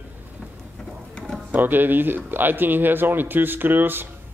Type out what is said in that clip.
Okay, I think it has only two screws.